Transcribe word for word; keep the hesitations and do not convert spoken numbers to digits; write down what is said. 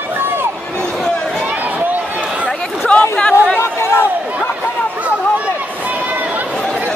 Gotta get control, Patrick. Lock it up! Lock that up! You don't hold it!